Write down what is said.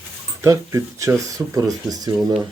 Так, під час супоросності вона.